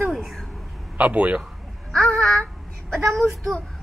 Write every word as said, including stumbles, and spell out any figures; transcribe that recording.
Обоих. Ага, потому что.